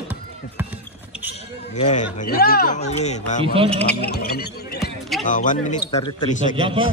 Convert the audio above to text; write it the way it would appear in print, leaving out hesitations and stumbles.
Yeah, nag-video ako. Yeah. 1 minute 33 seconds.